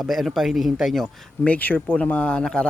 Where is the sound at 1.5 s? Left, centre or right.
Left.